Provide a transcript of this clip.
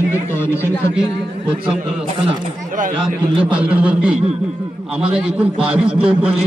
निशाणीसाठी प्रोत्साहन करत असताना या किल्ले पालगडवरती आम्हाला एकूण 22 तोफगोळे.